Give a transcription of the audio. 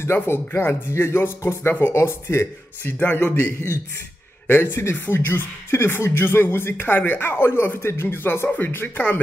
Sit down for ground here, just come sit down for upstairs. Sit down, just dey eat. See the food juice, see the food juice wey you see carry. How all you of it take drink this one? Some of you drink am.